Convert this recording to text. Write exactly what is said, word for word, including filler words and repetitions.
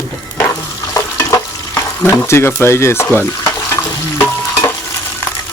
మంచిగా ఫ్రై చేసుకోవాలి.